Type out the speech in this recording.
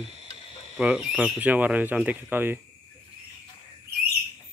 Bagusnya warnanya cantik sekali.